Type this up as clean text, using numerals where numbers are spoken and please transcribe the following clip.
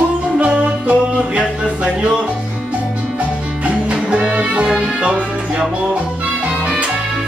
Una corriente, señor, y desde entonces mi amor.